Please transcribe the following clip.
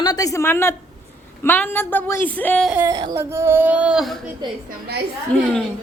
মান্নাত আইছে, মান্নাত, মান্নাত বাবু আইছে। লাগো।